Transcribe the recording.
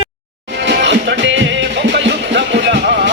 అంతటే ఒక యుద్ధములా.